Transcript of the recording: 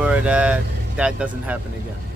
That that doesn't happen again.